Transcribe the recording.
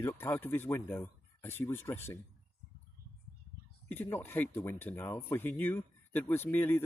He looked out of his window as he was dressing. He did not hate the winter now, for he knew that it was merely the